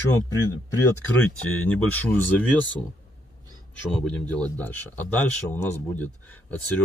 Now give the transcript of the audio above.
Хочу приоткрыть небольшую завесу, что мы будем делать дальше. А дальше у нас будет от Сережи.